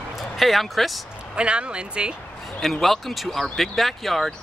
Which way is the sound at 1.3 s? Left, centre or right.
Centre.